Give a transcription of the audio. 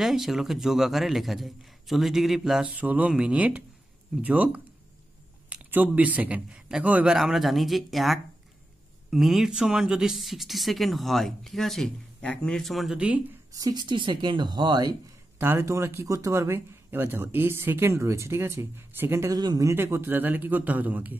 সেগুলোকে যোগ আকারে লেখা যায়। 40 degree plus 16 minute যোগ 24 সেকেন্ড। দেখো, এবার আমরা জানি যে 1 মিনিট সমান যদি 60 সেকেন্ড হয়, ঠিক আছে, 1 মিনিট সমান যদি 60 সেকেন্ড হয়, তাহলে তোমরা কি করতে পারবে? এবার দেখো, এই সেকেন্ড রয়েছে, ঠিক আছে, সেকেন্ডটাকে যদি মিনিটে করতে যায় তাহলে কি করতে হবে তোমাকে?